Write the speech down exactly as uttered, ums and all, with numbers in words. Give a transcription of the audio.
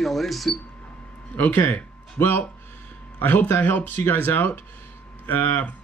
L A City. Okay, well, I hope that helps you guys out. Uh,